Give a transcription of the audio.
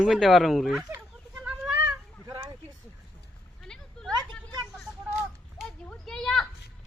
কইতে পারো রে।